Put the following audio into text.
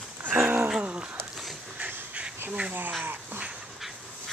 Oh, give me that.